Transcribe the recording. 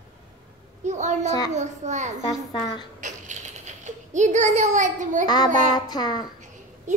You are not Muslim. Sa. You don't know what the Muslim. Abata.